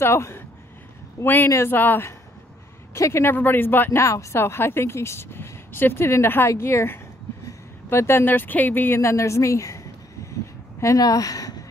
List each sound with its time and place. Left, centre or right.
0.0 s a woman's voice: left
4.0 s a woman's voice: left
10.3 s a sound: left
11.0 s speech: left